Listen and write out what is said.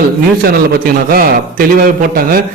News சேனலில் பார்த்தீங்கன்னாக்கா தெளிவாகவே போட்டாங்க.